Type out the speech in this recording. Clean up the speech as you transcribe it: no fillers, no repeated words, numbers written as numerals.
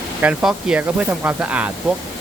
การฟอกเกียร์ก็เพื่อทำความสะอาดพวก